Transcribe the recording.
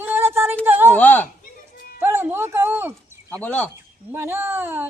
ચાલીને જવો. ઓહો. પણ હું કહું. હા, બોલો. મને.